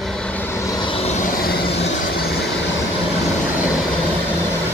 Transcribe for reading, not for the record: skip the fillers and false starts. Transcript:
(no speech)